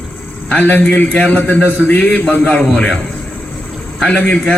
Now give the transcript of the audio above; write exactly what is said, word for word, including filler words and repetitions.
അല്ലെങ്കിൽ കേരളത്തിന്റെ സ്ഥിതി ബംഗാൾ പോലെയാവും, അല്ലെങ്കിൽ.